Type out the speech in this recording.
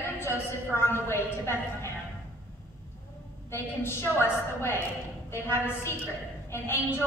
And Joseph are on the way to Bethlehem. They can show us the way. They have a secret. An angel.